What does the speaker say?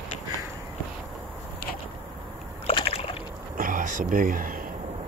Oh, that's a big one.